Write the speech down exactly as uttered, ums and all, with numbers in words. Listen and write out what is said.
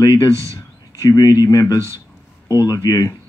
Leaders, community members, all of you.